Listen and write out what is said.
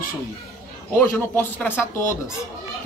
Possuir. Hoje eu não posso expressar todas.